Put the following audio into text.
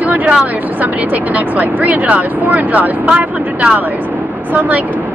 $200 for somebody to take the next flight, $300, $400, $500. So I'm like,